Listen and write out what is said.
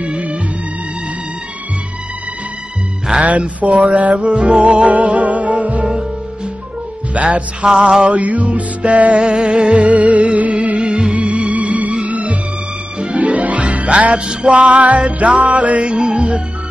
And forevermore, that's how you stay. That's why, darling,